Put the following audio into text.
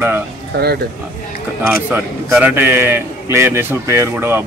Karate player, national player కూడా.